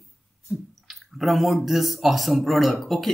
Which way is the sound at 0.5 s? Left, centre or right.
Right.